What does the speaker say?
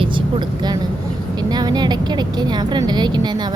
ചേച്ചി കൊടുക്കുകയാണ്. പിന്നെ അവൻ ഇടയ്ക്കിടയ്ക്ക് ഞാൻ ഫ്രണ്ടിലിരിക്കണ്ടായിരുന്നു. അവൻ.